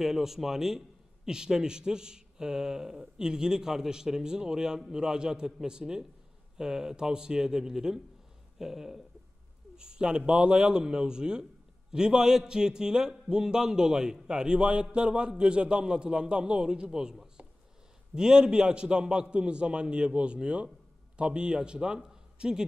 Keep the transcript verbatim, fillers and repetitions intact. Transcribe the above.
El-Osmani işlemiştir. E, ilgili kardeşlerimizin oraya müracaat etmesini e, tavsiye edebilirim. E, yani bağlayalım mevzuyu. Rivayet cihetiyle bundan dolayı, yani rivayetler var, göze damlatılan damla orucu bozmaz. Diğer bir açıdan baktığımız zaman niye bozmuyor? Tabii açıdan. Çünkü